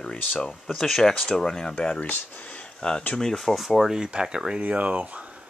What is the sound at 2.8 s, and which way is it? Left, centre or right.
Speech, left.